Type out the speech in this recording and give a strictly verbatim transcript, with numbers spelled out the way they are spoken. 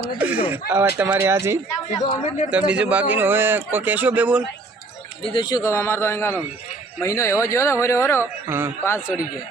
આ વાત તમારી સાચી. તો બીજું બાકીનું હવે કોઈ કહેશો બે બોલ? બીજું શું કહું, અમારે તો અહીંયા મહિનો એવો જોયો ને હોરે હોરો હા પાસ છોડી ગયો.